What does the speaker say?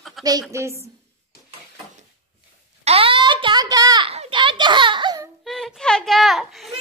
Take this. Ah, kaka! Kaka! Kaka!